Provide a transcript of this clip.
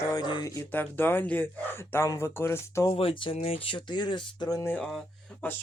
І так далі. Там використовується не чотири струни, а аж.